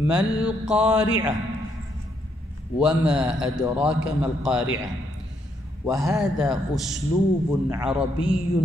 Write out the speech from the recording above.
ما القارعة وما أدراك ما القارعة. وهذا أسلوب عربي.